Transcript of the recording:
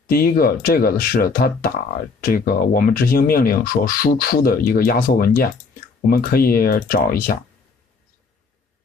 第一个，这个是它打这个我们执行命令所输出的一个压缩文件，我们可以找一下。